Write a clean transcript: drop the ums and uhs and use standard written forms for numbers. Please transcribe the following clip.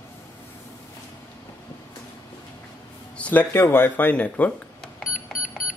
Select your Wi-Fi network.